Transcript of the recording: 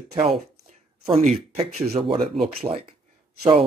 Tell from these pictures of what it looks like. So.